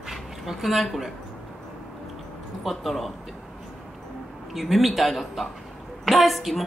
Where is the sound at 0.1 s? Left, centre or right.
Centre.